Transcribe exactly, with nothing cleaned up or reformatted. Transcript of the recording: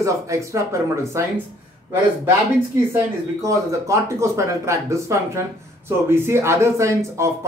Of extrapyramidal signs, whereas Babinski sign is because of the corticospinal tract dysfunction. So we see other signs of